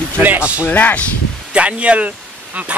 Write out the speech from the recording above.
Flash. Flash. Daniel.